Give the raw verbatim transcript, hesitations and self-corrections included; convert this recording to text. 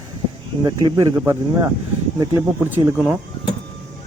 இந்த கிளிப்பு இருக்குது பார்த்தீங்களா, இந்த கிளிப்பை பிடிச்சி இழுக்கணும்.